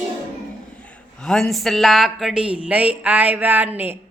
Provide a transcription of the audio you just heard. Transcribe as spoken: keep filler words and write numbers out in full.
હંસ લાકડી લઈ આવ્યા ને.